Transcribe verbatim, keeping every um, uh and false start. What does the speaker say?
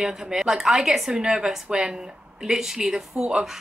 Come in. Like, I get so nervous when literally the thought of